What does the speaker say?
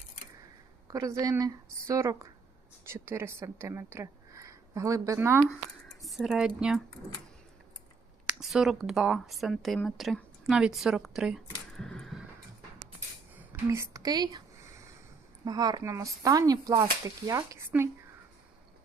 Корзини 44 см. Глибина середня 42 см, навіть 43. Місткий, в гарному стані, пластик якісний.